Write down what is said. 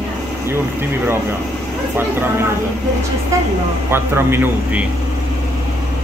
Gli ultimi proprio. 4 minuti. Per cestello. 4 minuti.